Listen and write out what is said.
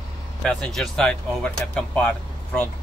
Passenger side overhead compartment, front.